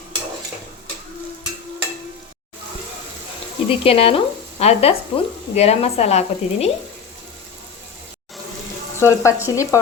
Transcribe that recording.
ಇದಕ್ಕೆ ನಾನು ಅರ್ಧ ಸ್ಪೂನ್ ಗರಂ ಮಸಾಲ ಹಾಕೋತಿದ್ದೀನಿ. ಸ್ವಲ್ಪ ಚಿಲ್ಲಿ.